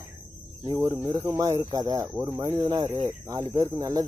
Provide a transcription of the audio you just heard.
நீ ஒரு மிருகமாக இருக்காத, ஒரு மனிதனாக இரு. 4 பேருக்கு நல்லது.